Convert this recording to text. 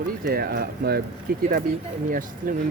যে আপনার কি কি দাবি নিয়ে আসছিলেন?